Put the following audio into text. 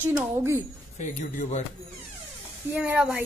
ना होगी। Fake YouTuber. ये मेरा भाई।